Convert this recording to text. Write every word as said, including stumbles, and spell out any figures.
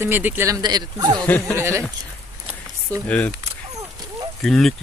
Yediklerimi de eritmiş oldum yürüyerek. Su. Evet. Günlük.